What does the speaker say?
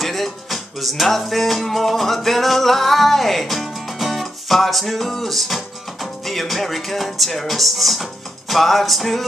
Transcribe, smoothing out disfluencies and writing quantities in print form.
Did it was nothing more than a lie. Fox News, the American terrorists. Fox News.